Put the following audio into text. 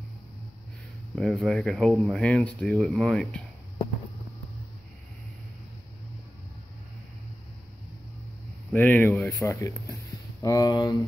Maybe if I could hold my hand still, it might. But anyway, fuck it.